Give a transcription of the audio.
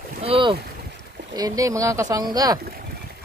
Oh, ini mga kasangga.